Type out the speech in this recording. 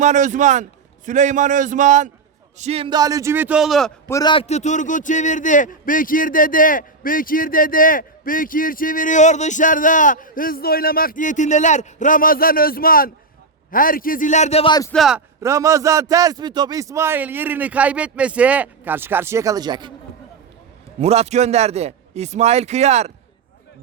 Özman. Süleyman Özman. Şimdi Ali Civitoğlu bıraktı, Turgut çevirdi. Bekir Dede, Bekir Dede, Bekir çeviriyor dışarıda. Hızlı oynamak niyetindeler. Ramazan Özman. Herkes ileride Vibes'ta. Ramazan ters bir top. İsmail yerini kaybetmese karşı karşıya kalacak. Murat gönderdi. İsmail Kıyar.